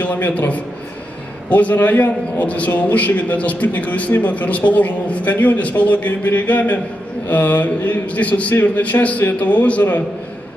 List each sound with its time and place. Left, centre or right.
0.0 s a man's voice: left